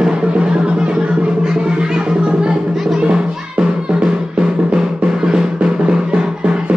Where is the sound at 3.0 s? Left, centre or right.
Right.